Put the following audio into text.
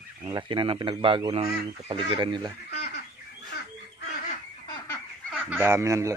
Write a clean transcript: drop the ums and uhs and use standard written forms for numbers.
Ang laki na ng pinagbago ng kapaligiran nila. Ang dami na.